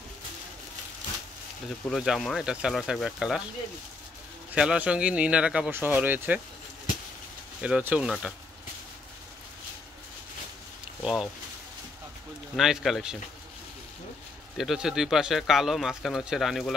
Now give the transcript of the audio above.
এটা হচ্ছে পুরো জামা, এটা সালোয়ার থাকবে এক কালার, সালোয়ার সঙ্গে ইনারা কাপড় সহ রয়েছে। এটা হচ্ছে ওড়নাটা। Wow, nice collection. এটা হচ্ছে দুই পাশে কালো, মাঝখানে হচ্ছে রানী গোলাপ।